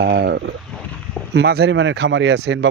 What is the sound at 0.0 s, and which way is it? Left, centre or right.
Speech, right.